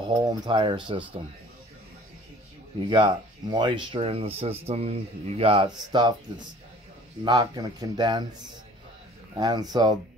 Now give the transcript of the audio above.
Whole entire system. You got moisture in the system. You got stuff that's not going to condense. And so